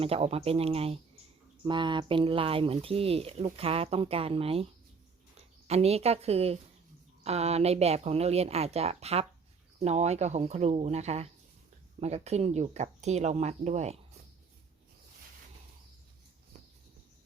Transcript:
มันจะออกมาเป็นยังไง มาเป็นลายเหมือนที่ลูกค้าต้องการไหม อันนี้ก็คือ ในแบบของนักเรียนอาจจะพับน้อยกว่าของครูนะคะ มันก็ขึ้นอยู่กับที่เรามัดด้วย